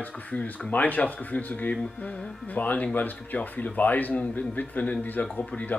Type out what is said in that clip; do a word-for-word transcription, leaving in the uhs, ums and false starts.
Gefühl, das Gemeinschaftsgefühl zu geben. Mhm. Vor allen Dingen, weil es gibt ja auch viele Waisen, Witwen in dieser Gruppe, die da